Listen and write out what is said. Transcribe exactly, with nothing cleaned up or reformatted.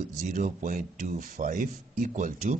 zero point two five equal to.